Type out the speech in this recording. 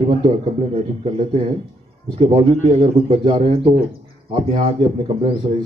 तकरीबन तो complaint attend कर लेते हैं। उसके बावजूद भी अगर कुछ बच जा रहे हैं तो आप यहाँ आके अपने कंप्लेंट।